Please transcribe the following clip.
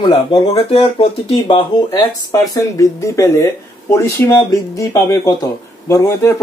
বর্গক্ষেত্রের প্রতিটি বাহু x% বৃদ্ধি পেলে পরিসীমা বৃদ্ধি পাবে কত? বর্গক্ষেত্রের।